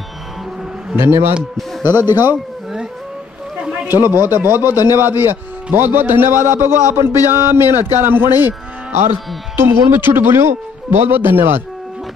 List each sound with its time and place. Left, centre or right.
0.9 s speech: right
1.8 s speech: right
3.8 s speech: right
9.6 s speech: right